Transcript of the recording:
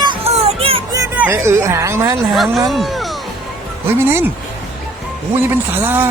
เออเนี่ย ไอ้เออหางมันหางมัน เฮ้ยพี่นิน โอ้ยนี่เป็นศาลา